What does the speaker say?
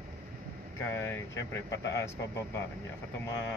Kay syempre pataas, pababa niya katong mga.